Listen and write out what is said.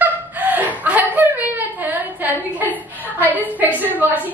I'm gonna rate it a 10 out of 10 because I just pictured watching.